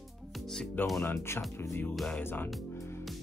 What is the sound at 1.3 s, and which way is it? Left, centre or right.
Speech, left.